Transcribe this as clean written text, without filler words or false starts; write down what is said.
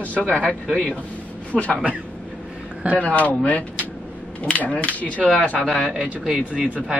手感还可以啊，副厂的。这样的话，我们两个人骑车啊啥的，哎，就可以自己自拍。